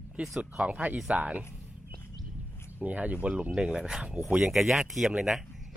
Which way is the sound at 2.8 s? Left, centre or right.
Right.